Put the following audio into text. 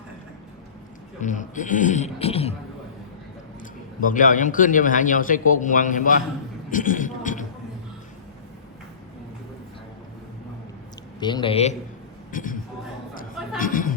บอกแล้วยามคืนอย่าไปหาเหี่ยวใส่กกม่วงเห็นบ่ เป็นจั่งใด